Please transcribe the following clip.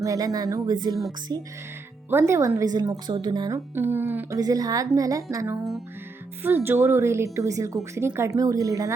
ಮೇಲೆ ನಾನು ವಿಸಿಲ್ ಮುಗಿಸಿ, ಒಂದೇ ಒಂದು ವಿಸಿಲ್ ಮುಗಿಸೋದು ನಾನು. ವಿಸಿಲ್ ಆದಮೇಲೆ ನಾನು ಫುಲ್ ಜೋರು ಉರಿಲಿಟ್ಟು ವಿಸಿಲ್ ಕೂಗಿಸ್ತೀನಿ, ಕಡಿಮೆ ಉರಿಲಿಡಲ್ಲ.